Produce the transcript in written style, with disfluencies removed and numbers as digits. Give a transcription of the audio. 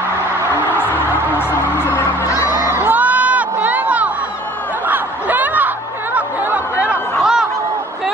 와, 대박! 대박! 대박! 대박! 대박! 대박! 와!